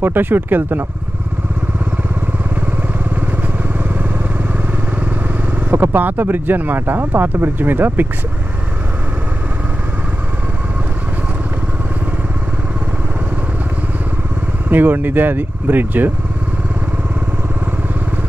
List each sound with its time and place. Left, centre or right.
0.0 s speech: right
5.7 s speech: right
14.7 s speech: right